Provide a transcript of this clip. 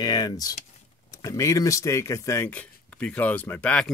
And I made a mistake, I think, because my backing